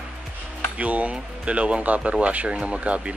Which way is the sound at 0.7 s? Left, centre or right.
Right.